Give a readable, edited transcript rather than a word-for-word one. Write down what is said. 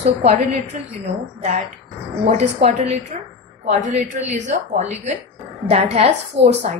So quadrilateral, you know that what is quadrilateral? Quadrilateral is a polygon that has four sides.